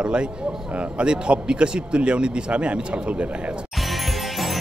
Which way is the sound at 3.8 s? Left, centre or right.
Centre.